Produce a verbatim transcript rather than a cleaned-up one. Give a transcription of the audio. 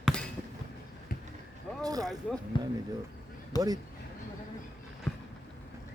어우, 나이스. 정남이 저 머리.